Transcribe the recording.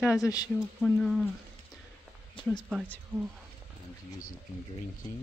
Și o pun într-un spațiu. And use it in drinking.